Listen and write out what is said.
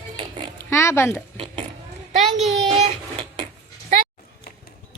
ಹಾಂ, ಬಂದು ತಂಗಿ.